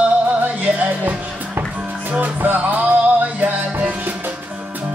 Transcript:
های الکی، سرفه های الکی.